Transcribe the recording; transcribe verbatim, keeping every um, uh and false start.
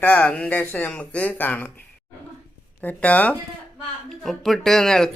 കേട്ടോ. അതിന്റെ ശേഷം നമുക്ക് കാണാം കേട്ടോ. ഉപ്പിട്ട് ഒന്ന് ഇളക്കി.